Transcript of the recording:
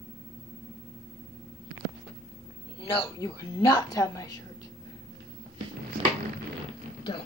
No, you cannot have my shirt. Don't.